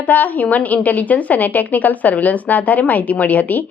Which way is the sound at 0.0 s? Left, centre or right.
Left.